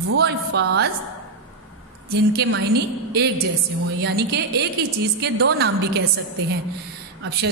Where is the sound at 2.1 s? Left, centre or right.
Right.